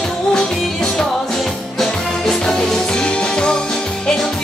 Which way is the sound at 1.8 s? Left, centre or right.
Centre.